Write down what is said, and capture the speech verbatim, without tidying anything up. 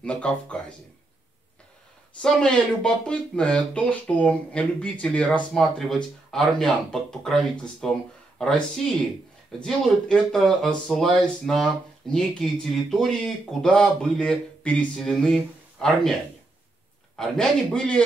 на Кавказе. Самое любопытное то, что любители рассматривать армян под покровительством России делают это, ссылаясь на некие территории, куда были переселены армяне. Армяне были